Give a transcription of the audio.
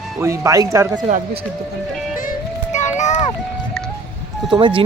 ওই বাইক যার কাছে রাখবে সেই দোকানটা। তো তোমার।